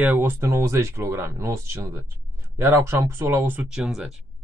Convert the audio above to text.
190 kg, nu 150. Iar acum am pus-o la 150.